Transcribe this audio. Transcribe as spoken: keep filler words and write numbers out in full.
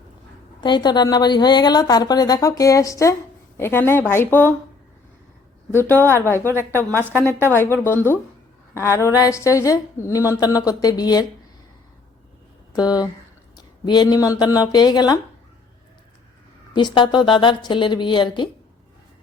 তাই তো রান্নাবাড়ি হয়ে গেল। তারপরে দেখো কে এসছে এখানে, ভাইপো দুটো আর ভাইপোর একটা মাঝখানেরটা ভাইপোর বন্ধু, আর ওরা এসছে ওই যে নিমন্ত্রণ করতে বিয়ের। তো বিয়ের নিমন্ত্রণ পেয়ে গেলাম, পিস্তা তো দাদার ছেলের বিয়ে আর কি।